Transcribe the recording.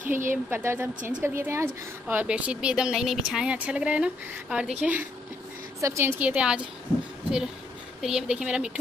ये पर्दा वर्दा हम चेंज कर दिए थे आज, और बेडशीट भी एकदम नई नई बिछाए हैं, अच्छा लग रहा है ना। और देखिए सब चेंज किए थे आज। फिर ये देखिए मेरा मिट्ठू।